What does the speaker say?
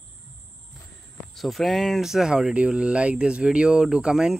So friends, how did you like this video? Do comment.